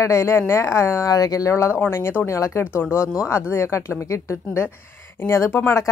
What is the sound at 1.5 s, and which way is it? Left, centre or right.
Speech, left.